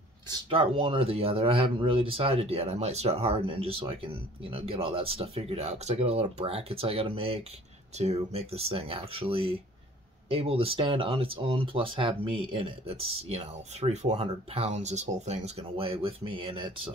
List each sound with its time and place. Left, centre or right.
0.5 s speech: right